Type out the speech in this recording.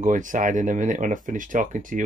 Go inside in a minute when I finish talking to you.